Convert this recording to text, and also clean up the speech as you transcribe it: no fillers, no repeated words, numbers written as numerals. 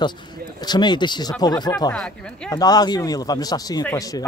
Because to me, this is a public footpath. I'm not arguing with you, love. I'm just asking you a question.